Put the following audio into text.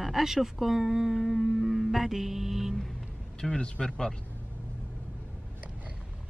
اشوفكم بعدين. شوفي ال spare part.